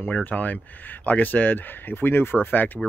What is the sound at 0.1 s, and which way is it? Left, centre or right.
Speech, left.